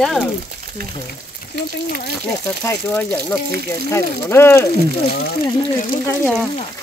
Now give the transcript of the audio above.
Này sao thay cho vậy nó chỉ cái thay của nó nữa.